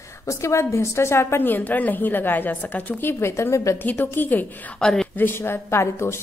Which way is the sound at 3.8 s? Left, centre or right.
Left.